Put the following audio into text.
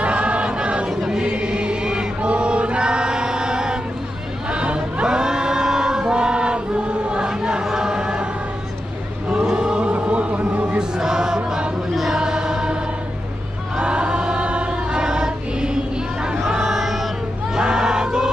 Lipunan, magbabago ang lahat. All the photo and you give. Sa pag-unlad, ang ating itanghal.